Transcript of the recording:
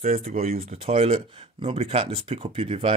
to go use the toilet. Nobody can't just pick up your device.